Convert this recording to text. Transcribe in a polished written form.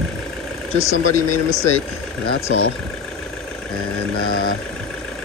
Just somebody made a mistake, that's all. And